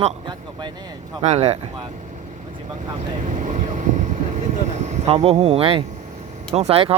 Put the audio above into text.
เนาะ ยัดเข้าไปแน่ช่อง นั่นแหละ ว่ามันสิบังคับได้บ่เกี่ยว เขาบ่หูไง สงสัยเขา